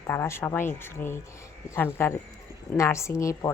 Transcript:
তারা সবাই অ্যাকচুয়ালি এখানকার নার্সিংয়েই পড়ে।